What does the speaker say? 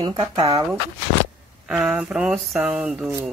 No catálogo, a promoção do